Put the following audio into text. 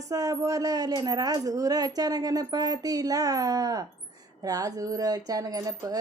बोलले न राजूरच्या गणपतीला, राजूरच्या गणपती.